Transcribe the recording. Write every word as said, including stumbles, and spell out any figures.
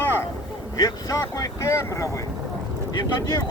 Від всякої темряви. І тоді.